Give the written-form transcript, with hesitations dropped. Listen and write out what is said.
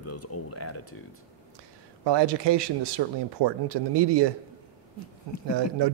Those old attitudes? Well, education is certainly important, and the media, no